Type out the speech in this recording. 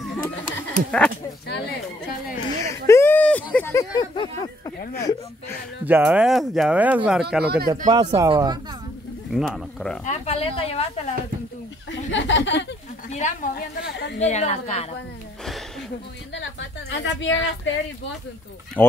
Chale, chale. Mire, Ya ves, Zarca, lo que te pasa, va. No, no creo. Ah, paleta, llévatela de tuntún. Mira, moviendo la pata. Mira la cara. Moviendo la pata de... Anda bien estéril vos, tuntún.